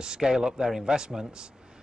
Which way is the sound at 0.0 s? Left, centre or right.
Right.